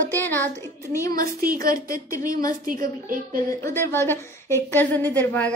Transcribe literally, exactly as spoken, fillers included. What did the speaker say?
होते हैं ना तो इतनी मस्ती करते, इतनी मस्ती, कभी एक कज़न उधर भागा, एक कज़न इधर भागा।